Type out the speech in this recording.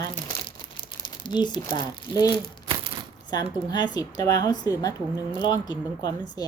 ณ 20 บาทเลย สามถุง 50 แต่ว่าเฮาซื้อมาถุงหนึ่งมาลองกินเบิ่งก่อนมันแซ่บ